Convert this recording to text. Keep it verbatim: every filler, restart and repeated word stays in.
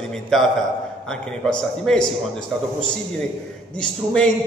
Alimentata anche nei passati mesi, quando è stato possibile, di strumenti.